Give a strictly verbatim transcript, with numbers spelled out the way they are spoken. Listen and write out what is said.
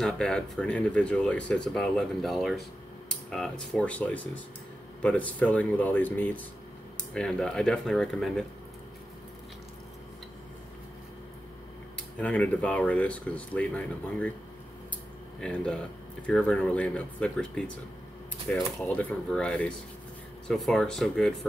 Not bad for an individual. Like I said, it's about eleven dollars. Uh, it's four slices, but it's filling with all these meats, and uh, I definitely recommend it. And I'm gonna devour this 'cause it's late night and I'm hungry. And uh, if you're ever in Orlando, Flipper's Pizza. They have all different varieties. So far, so good for